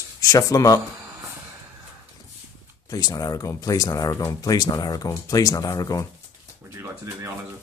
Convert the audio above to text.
Shuffle them up. Please not Aragorn, please not Aragorn, please not Aragorn, please not Aragorn. Would you like to do the honours of